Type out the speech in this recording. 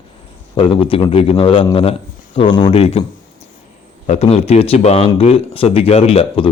പലതും കുത്തിക്കൊണ്ടിരിക്കുന്നവരങ്ങനെ തുറന്നുകൊണ്ടിരിക്കും. അതൊക്കെ നിർത്തിവെച്ച് ബാങ്ക് ശ്രദ്ധിക്കാറില്ല പൊതുവെ.